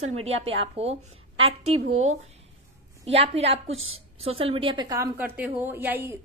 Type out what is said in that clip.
Media पे आप हो, एक्टिव हो, या फिर आप कुछ सोशल मीडिया पे काम करते हो, या।